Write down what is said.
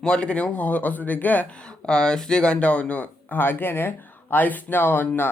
ಮೊದಲಿಗೆ ನೀವು ಹೊಸದಿಗೆ ಶ್ರೀಗಂಧವನ್ನು ಹಾಗೆಯೇ ಅರಿಶಿನವನ್ನು.